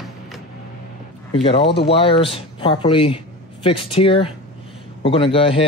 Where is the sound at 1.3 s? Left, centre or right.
Centre.